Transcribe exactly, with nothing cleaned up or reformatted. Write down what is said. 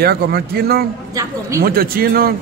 Ya comer chino. Ya comí. Mucho chino.